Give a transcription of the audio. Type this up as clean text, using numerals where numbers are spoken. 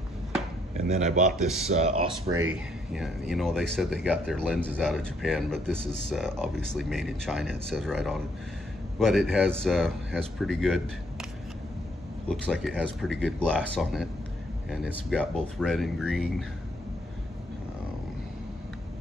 And then I bought this Osprey. You know, they said they got their lenses out of Japan, but this is obviously made in China. It says right on it. But it has pretty good, looks like it has pretty good glass on it. And it's got both red and green.